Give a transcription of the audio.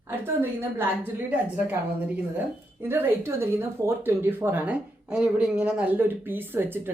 അടുത്ത് വന്നിരിക്കുന്നത് ബ്ലാക്ക് ജുള്ളിയുടെ അജ്രക്കാണ് വന്നിരിക്കുന്നത്. ഇതിന്റെ റേറ്റ് വന്നിരിക്കുന്നത് 424 ആണ്. അതിന് ഇവിടെ ഇങ്ങനെ നല്ലൊരു പീസ് വെച്ചിട്ടുണ്ട്.